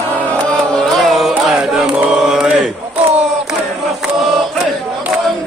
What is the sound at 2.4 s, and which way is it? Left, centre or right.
Chant, centre.